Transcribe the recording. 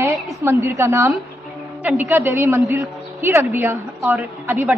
इस मंदिर का नाम चंडिका देवी मंदिर ही रख दिया। और अभी।